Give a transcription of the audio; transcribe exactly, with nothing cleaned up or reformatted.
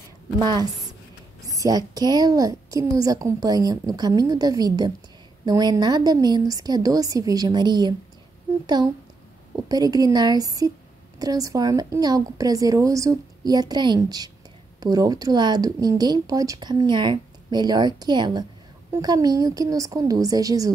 Mas, se aquela que nos acompanha no caminho da vida não é nada menos que a doce Virgem Maria, então o peregrinar se transforma em algo prazeroso e atraente. Por outro lado, ninguém pode caminhar melhor que ela, um caminho que nos conduz a Jesus.